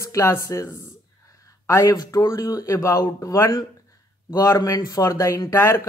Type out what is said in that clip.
Classes, I have told you about one government for the entire